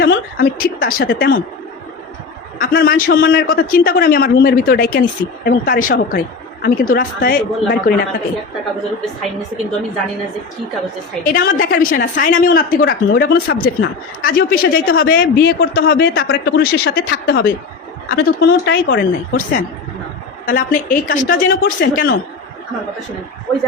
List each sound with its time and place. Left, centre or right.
0.0 s a woman's voice: left
2.6 s a woman's voice: left
11.2 s a woman's voice: left